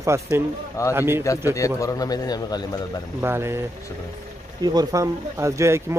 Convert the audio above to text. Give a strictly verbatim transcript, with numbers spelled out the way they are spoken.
هستین. همین دست دیگه کرونا می‌دونی، همین غنیمت برم. بله. شکر. این غرفه هم از جایی که ما.